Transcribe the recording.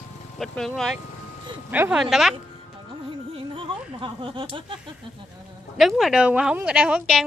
Bịt miệng lại. Để hình ta bắt. Đứng ngoài đường mà không đeo khẩu trang.